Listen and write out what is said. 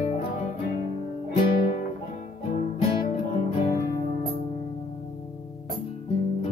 (no speech)